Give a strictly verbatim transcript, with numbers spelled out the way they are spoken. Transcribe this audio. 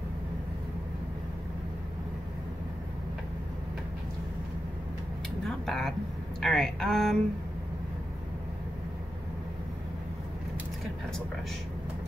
Not bad. All right, um, let's get a pencil brush.